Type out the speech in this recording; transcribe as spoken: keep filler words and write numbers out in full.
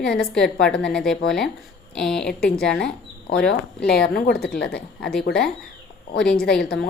പിന്നെ അതിന്റെ സ്കേർട്ട് പാർട്ടും തന്നെ ഇതേപോലെ എട്ട് ഇഞ്ചാണ് ഓരോ ലെയറിനും കൊടുത്തിട്ടുള്ളത്. അതിൽ കൂടെ ഒരു ഇഞ്ച് തയ്യൽ തുമ്പും.